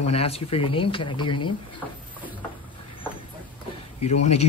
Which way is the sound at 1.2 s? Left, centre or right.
Left.